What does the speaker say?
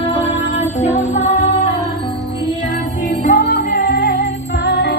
Te amar e assim morrer para.